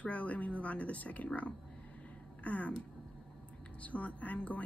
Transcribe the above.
Row and we move on to the second row. So I'm going